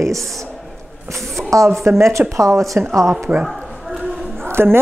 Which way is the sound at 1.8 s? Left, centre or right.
Right.